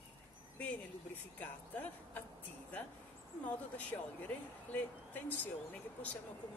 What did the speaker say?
Bene lubrificata, attiva, in modo da sciogliere le tensioni che possiamo accumulare.